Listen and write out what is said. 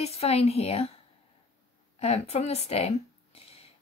This vein here, from the stem,